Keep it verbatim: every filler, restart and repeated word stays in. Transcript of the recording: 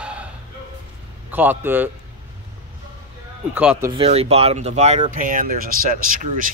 Caught the, we caught the very bottom divider pan. There's a set of screws.